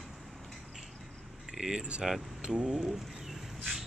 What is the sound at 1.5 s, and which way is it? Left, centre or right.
Speech, centre.